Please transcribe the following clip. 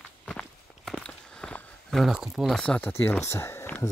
Evo nakon pola sata tijelo se